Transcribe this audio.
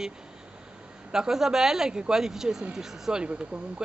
La cosa bella è che qua è difficile sentirsi soli, perché comunque